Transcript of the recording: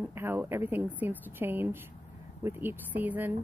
How everything seems to change with each season.